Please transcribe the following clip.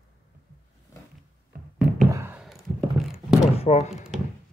Poszło.